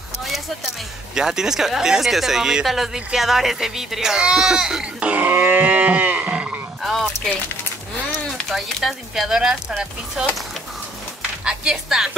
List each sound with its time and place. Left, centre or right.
1.1 s speech: centre
5.1 s livestock: right
6.8 s a sound: centre
8.5 s speech: centre
11.4 s speech: centre